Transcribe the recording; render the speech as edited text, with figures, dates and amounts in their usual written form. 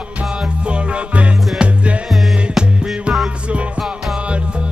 Hard for a better day. We work so hard.